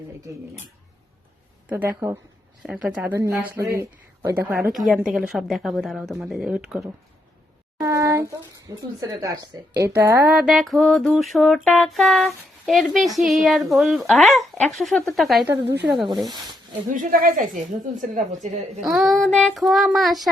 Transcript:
এটাই নিলাম। তো দেখো একটা চাদর নিয়ে আসলে গিয়ে, ওই দেখো আরো কি আনতে গেলে সব দেখাবো, দাঁড়াও তোমাদের, ওয়েট করো। নতুন ছেলেটা আসছে। এটা দেখো 200 টাকা, এর বেশি আর বল, হ্যাঁ 170 টাকা, এটা তো 200 টাকা করে। 200 টাকায় চাইছে, নতুন ছেলেটা বলছে এটা। ও দেখো আমার।